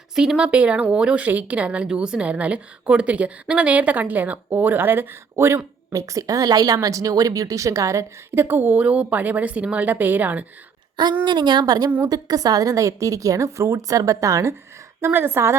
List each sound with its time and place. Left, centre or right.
0.2 s a woman's voice: centre; by 5.6 s right
5.9 s a woman's voice: right
11.3 s a woman's voice: right
15.0 s a woman's voice: right